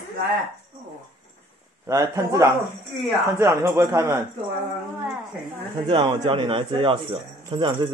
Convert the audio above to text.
来，来，炭治郎，炭治郎，你会不会开门？炭治郎，我教你拿一只钥匙。炭治郎这只。